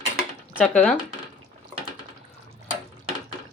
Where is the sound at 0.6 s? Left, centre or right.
Centre.